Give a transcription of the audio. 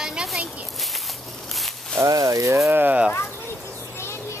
No, thank you. Oh, yeah. Probably just stand here.